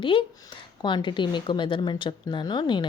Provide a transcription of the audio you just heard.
Quantity మీకు measurement చెప్తున్నాను. నేను.